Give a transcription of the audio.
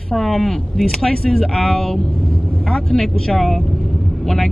From these places, I'll connect with y'all when I